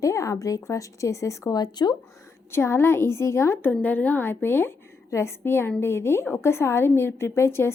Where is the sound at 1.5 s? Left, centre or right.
Left.